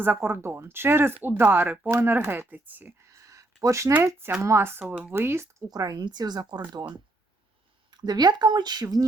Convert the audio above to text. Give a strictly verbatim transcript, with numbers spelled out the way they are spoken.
За кордон через удари по енергетиці. Почнеться масовий виїзд українців за кордон. Дев'ятка мечів. Ні.